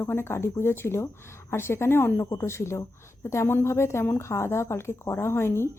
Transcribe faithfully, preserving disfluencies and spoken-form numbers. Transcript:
ওখানে কালী পুজো ছিল আর সেখানে অন্নকূটও ছিল। তো তেমনভাবে তেমন খাওয়া দাওয়া কালকে করা হয়নি।